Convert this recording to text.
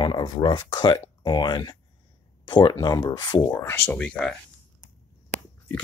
Of rough cut on port number 4. So we got, you